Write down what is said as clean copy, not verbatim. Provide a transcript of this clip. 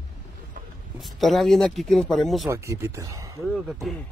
Estará bien aquí que nos paremos o aquí, Peter. Yo digo que aquí.